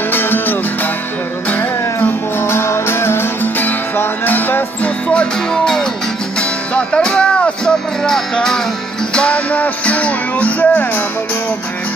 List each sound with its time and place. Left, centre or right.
0.1 s music: left
2.4 s music: left
4.3 s music: left
4.8 s music: left
5.5 s music: centre
6.7 s music: left